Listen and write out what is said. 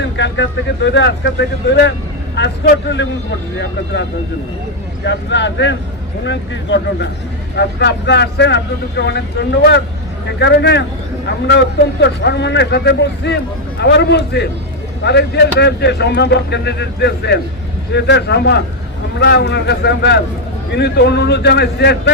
কালকার থেকে ধরে, আজকের থেকে ধরে, আজকেও টেলিফোন করছি আপনাদের আসার জন্য যে আপনারা আসেন, শুনেন কি ঘটনা। আপনারা আসছেন, আপনাদেরকে অনেক ধন্যবাদ। এ কারণে আমরা অত্যন্ত সম্মানের সাথে বলছি, আবার বলছি, তারেক জিয়া সাহেব যে সম্ভাব্য ক্যান্ডিডেট দিয়েছেন সেটা আমরা ওনার কাছে আমরা বিনীত অনুরোধ জানাইছি একটা।